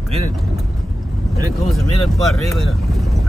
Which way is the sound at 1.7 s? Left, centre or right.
Centre.